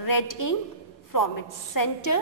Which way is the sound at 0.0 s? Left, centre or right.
Left.